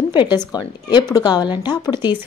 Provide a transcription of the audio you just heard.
పెట్టేసుకోండి. ఎప్పుడు కావాలంటే అప్పుడు తీసి.